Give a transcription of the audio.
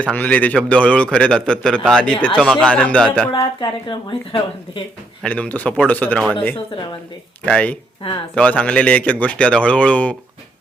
सांगलेले ते शब्द हळूहळू खरे जातात, तर आधी त्याचा माका आनंद जाता. कुडात कार्यक्रम होत रावंदे. आणि तुमचो सपोर्ट असोच रावांदे. असोच रावंदे. काय हा. तेव्हा सांगलेले एक एक गोष्टी आता हळूहळू.